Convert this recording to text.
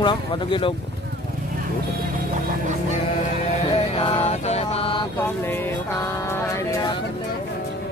Lắm mà tôi kia đâu.